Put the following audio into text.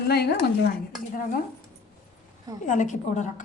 ಎಲ್ಲ ಈಗ ಒಂಜಿ ಆಗಿದೆ. ಇದ್ರಾಗ ಏಲಕ್ಕಿ ಪೌಡರ್ ಹಾಕ.